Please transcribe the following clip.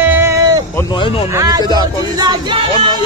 Ọ̀nà ẹnu ọ̀nà ní kẹjá akọrí sí ọ̀nà.